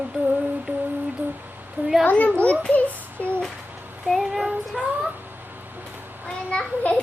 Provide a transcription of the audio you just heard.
돌돌돌 돌려주고 물티슈 빼면서. 아니, 나 왜?